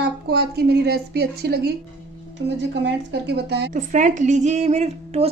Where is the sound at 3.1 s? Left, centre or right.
Right.